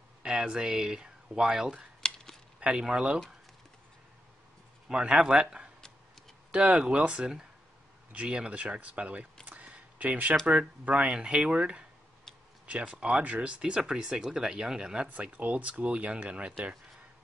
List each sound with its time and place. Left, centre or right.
0.2 s speech: centre
2.0 s chop: centre
2.6 s speech: centre
4.8 s speech: centre
9.6 s a sound: right
10.4 s speech: right
15.0 s speech: right